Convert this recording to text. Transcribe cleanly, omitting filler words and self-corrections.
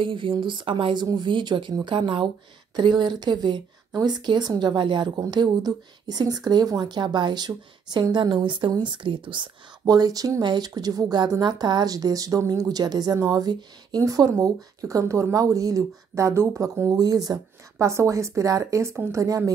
Bem-vindos a mais um vídeo aqui no canal Thriller TV. Não esqueçam de avaliar o conteúdo e se inscrevam aqui abaixo se ainda não estão inscritos. Boletim médico divulgado na tarde deste domingo, dia 19, informou que o cantor Maurílio, da dupla com Luísa, passou a respirar espontaneamente.